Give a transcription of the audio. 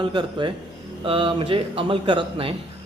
करतोय, म्हणजे अंमल करत नाही.